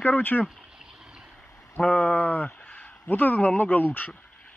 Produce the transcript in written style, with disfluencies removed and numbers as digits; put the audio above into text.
Короче, вот это намного лучше.